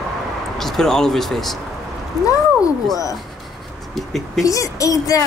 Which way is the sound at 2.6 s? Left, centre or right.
Left.